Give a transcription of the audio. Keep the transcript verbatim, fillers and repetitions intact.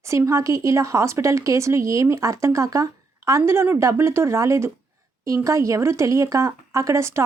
సింహాకి ఇలా హాస్పిటల్ కేసులు ఏమీ అర్థం కాక, అందులోనూ డబ్బులతో రాలేదు. ఇంకా ఎవరూ తెలియక అక్కడ స్టా.